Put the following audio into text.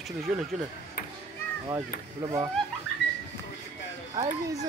Gülü, gülü, gülü. Ay gülü, gülü bax. Ay.